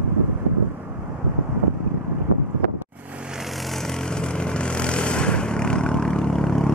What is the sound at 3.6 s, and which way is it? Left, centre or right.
Vehicle, centre.